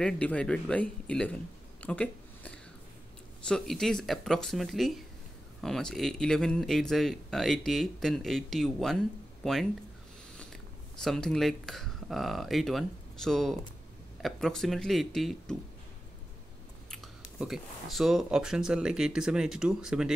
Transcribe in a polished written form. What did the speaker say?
Divided by 11. Okay, so it is approximately how much? 11 8 88, then 81 point something like 81, so approximately 82. Okay, so options are like 87, 82, 78.